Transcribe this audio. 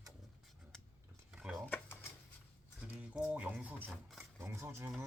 이렇게 있고요. 그리고 영수증. 영수증은